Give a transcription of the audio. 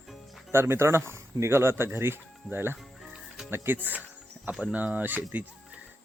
तर मित्रांनो, निघालो आता घरी जायला. नक्कीच आपण शेती.